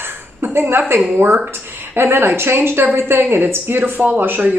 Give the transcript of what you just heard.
Nothing worked. And then I changed everything and it's beautiful. I'll show you.